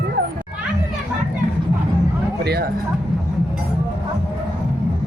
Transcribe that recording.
சரியா?